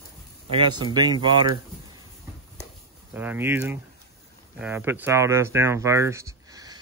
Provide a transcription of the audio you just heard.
I got some bean fodder that I'm using. I put sawdust down first.